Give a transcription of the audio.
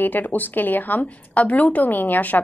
उसके लिए हम अब्लूटोमीनिया शब्द।